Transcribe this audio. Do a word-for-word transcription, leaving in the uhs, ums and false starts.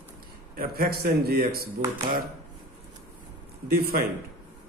Fx and gx both are defined.